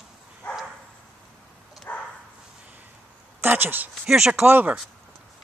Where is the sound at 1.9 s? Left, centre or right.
Left.